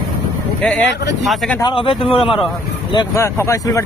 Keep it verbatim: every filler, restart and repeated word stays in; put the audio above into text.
First second third হবে, তুমি ওরা মারো। খকা স্পিড।